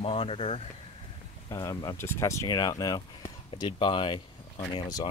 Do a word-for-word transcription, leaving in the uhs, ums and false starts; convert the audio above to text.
Monitor. Um, I'm just testing it out now. I did buy on Amazon.